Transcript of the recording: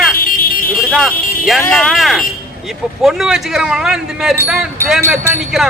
இப்படிதான். ஏன்னா இப்ப பொண்ணு வச்சுக்கிறவன்லாம் இந்த மாதிரி தான், இதே மாதிரி தான் நிக்கிறான்.